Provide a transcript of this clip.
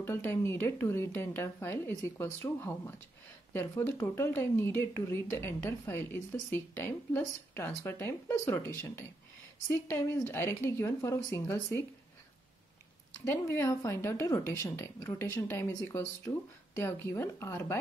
Total time needed to read the entire file is equals to how much? Therefore, the total time needed to read the entire file is the seek time plus transfer time plus rotation time. Seek time is directly given for a single seek. Then we have find out the rotation time. Rotation time is equals to, they have given R by